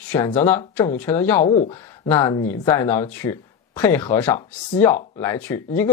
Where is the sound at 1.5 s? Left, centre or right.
Centre.